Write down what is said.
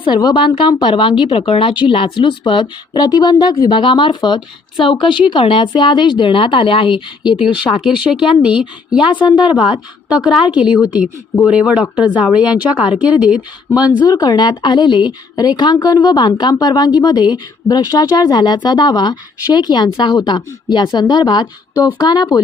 सर्व बांधकाम परवानगी प्रकरणाची लाचलुचपत प्रतिबंधक विभागामार्फत चौकशी करण्याचे आदेश देण्यात आले आहे. येथील शाकीर शेख यांनी या संदर्भात तक्रार केली होती. गोरे व डॉक्टर जावळे यांच्या कारकिर्दीत मंजूर करण्यात आलेले रेखांकन व बांधकाम परवानगीमध्ये भ्रष्टाचार झाल्याचा दावा शेख यांचा होता. या संदर्भात तोफखाना पोलीस.